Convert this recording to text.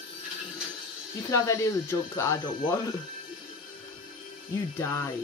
You can have any of the junk that I don't want. You die.